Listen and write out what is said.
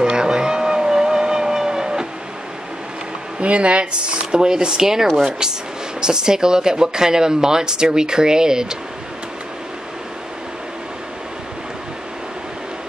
That way. And that's the way the scanner works. So let's take a look at what kind of a monster we created.